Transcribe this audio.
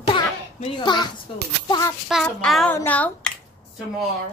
When you go back to school? Bop, bop. I don't know. Tomorrow.